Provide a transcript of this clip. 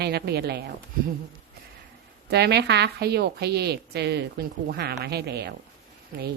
ให้นักเรียนแล้ว เจอไหมคะขโยกขยเยกเจอคุณครูหามาให้แล้ว นี่